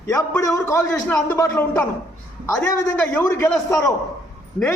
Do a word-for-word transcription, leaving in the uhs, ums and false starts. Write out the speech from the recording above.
ఎప్పుడు ఎవరు కాల్ చేసినా అందుబాటులో ఉంటాను. అదేవిధంగా ఎవరు గెలుస్తారో నేను.